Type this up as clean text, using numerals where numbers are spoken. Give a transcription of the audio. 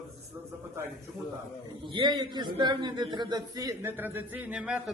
Запитання, чому так? Є якісь певні нетрадиційні методи.